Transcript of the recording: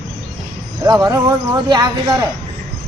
ಎಲ್ಲ ಹೊರಗೆ ಹೋಗಿ ಓದಿ ಆಗಿದ್ದಾರೆ.